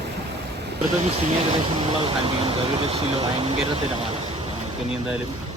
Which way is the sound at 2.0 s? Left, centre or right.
Right.